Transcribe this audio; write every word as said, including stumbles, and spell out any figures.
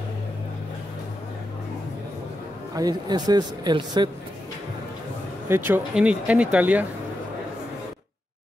Ahí, ese es el set hecho en, en Italia.